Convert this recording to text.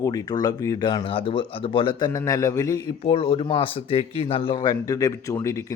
കൂടിയിട്ടുള്ള വീടാണ്. അതുപോലെ തന്നെ നിലവിൽ ഇപ്പോൾ ഒരു മാസത്തേക്ക് നല്ല റെൻറ്റ് ലഭിച്ചുകൊണ്ടിരിക്കുന്ന.